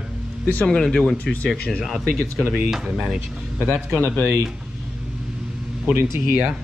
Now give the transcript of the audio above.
This I'm going to do in two sections. I think it's going to be easy to manage, but that's going to be put into here.